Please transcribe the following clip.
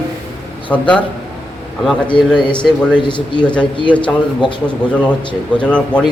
সর্দার আমার কাছে এলো, এসে বলে যে কী হচ্ছে? আমি কী হচ্ছে, আমাদের বক্স ফক্স গোছানো হচ্ছে। গোছানোর পরই।